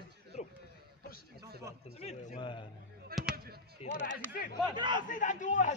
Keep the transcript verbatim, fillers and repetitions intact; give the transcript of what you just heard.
زيد عنده واحد.